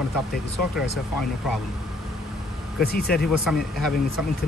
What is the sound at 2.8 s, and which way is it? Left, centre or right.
Speech, left.